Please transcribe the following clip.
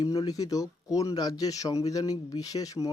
নিম্নলিখিত কোন রাজ্যের সাংবিধানিক বিশেষ?